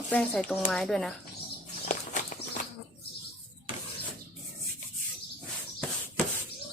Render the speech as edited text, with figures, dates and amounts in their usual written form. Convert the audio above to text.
แป้งใส่ตรงไม้ด้วยนะ